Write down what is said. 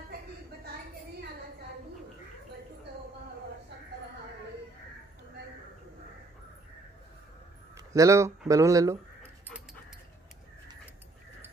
ले लो बैलून ले लो।